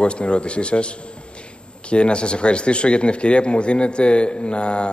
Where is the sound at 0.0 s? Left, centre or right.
Left.